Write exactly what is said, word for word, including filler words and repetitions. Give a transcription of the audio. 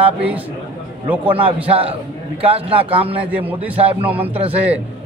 આપીશ. લોકોના વિકાસના કામને જે મોદી સાહેબનો મંત્ર છે.